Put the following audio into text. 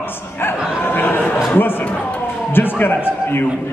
Listen, just gotta tell you.